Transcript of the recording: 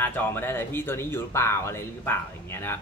น้าจอมาได้เลยพี่ตัวนี้อยู่หรือเปล่าอะไรหรือเปล่าอย่างเงี้ยนะ